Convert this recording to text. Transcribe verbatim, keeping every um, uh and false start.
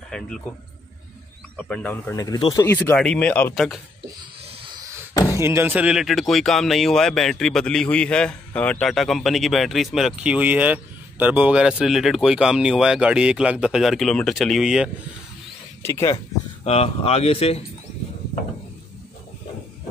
Handle को up and down करने के लिए। दोस्तों इस गाड़ी में अब तक इंजन से रिलेटेड कोई काम नहीं हुआ है, बैटरी बदली हुई है, टाटा कंपनी की बैटरी इसमें रखी हुई है, टर्बो वगैरह से रिलेटेड कोई काम नहीं हुआ है। गाड़ी एक लाख दस हज़ार किलोमीटर चली हुई है, ठीक है। आगे से।